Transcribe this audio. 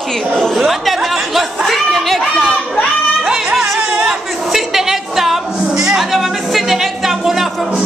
And then I have to go sit the exam. I have to sit the exam. And then when I sit the exam, I have to